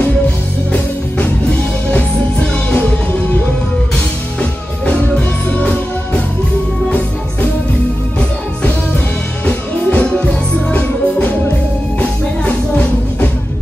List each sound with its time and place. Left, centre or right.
0.7 s music: left
3.9 s music: centre
9.5 s music: left